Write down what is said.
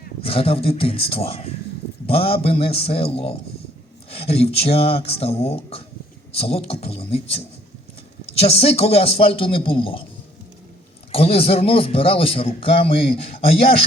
Згадав дитинство, бабине село, рівчак, ставок, солодку полуницю. Часи, коли асфальту не було, коли зерно збиралося руками, а я